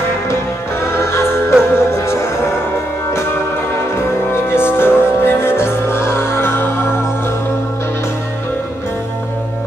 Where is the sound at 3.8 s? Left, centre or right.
Left.